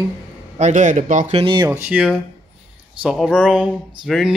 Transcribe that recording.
Either at the balcony or here. So overall, it's very neat.